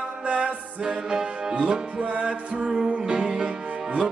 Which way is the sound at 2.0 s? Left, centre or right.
Right.